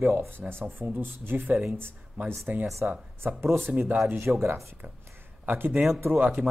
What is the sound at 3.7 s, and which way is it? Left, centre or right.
Speech, right.